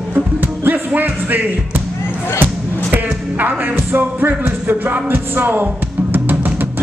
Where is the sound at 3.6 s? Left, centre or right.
Right.